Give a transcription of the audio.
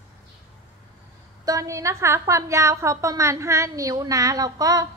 ตัวนี้นะคะความยาวเขาประมาณ 5 นิ้วนะแล้วก็